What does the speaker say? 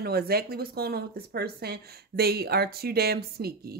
Know exactly what's going on with this person. They are too damn sneaky.